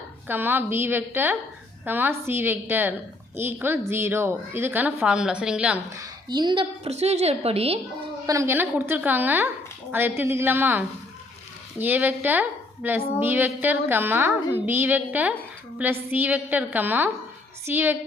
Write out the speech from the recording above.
Comma B vector comma C vector equal zero. இதுக்கான formula, சரிங்களா? இந்த ப்ரொசீஜர் படி இப்போ நமக்கு என்ன கொடுத்துருக்காங்க, அதை எடுத்து எழுதிக்கலாமா? A vector plus B vector comma B vector plus C vector comma C vector.